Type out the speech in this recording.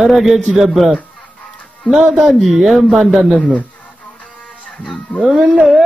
ኧረ ጌች ይደብራል። ናውጣ እንጂ የምን ባንዳነት ነው? ምን?